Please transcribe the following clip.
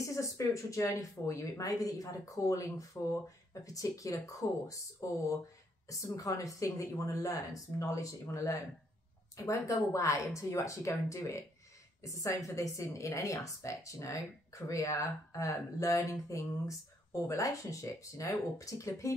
This is a spiritual journey for you. It may be that you've had a calling for a particular course or some kind of thing that you want to learn, some knowledge that you want to learn. It won't go away until you actually go and do it. It's the same for this in any aspect, you know, career, learning things, or relationships, you know, or particular people.